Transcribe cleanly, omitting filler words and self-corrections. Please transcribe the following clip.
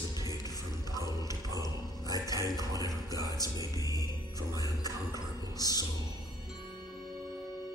The pit from pole to pole. I thank whatever gods may be for my unconquerable soul.